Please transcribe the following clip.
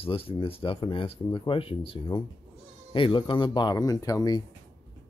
Listing this stuff and ask them the questions, you know. Hey, look on the bottom and tell me.